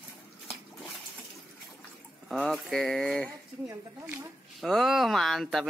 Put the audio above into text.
Oke. Oh, mantap.